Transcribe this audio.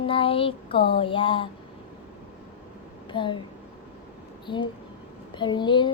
날 거야. 별일.